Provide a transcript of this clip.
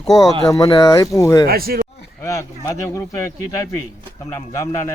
કહો કે મને આપ્યું છે. હવે આ મહાદેવ ગ્રુપે કીટ આપી તમને, આમ ગામના.